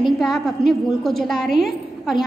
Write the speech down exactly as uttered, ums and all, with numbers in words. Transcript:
पे आप अपने वूल को जला रहे हैं और यहाँ।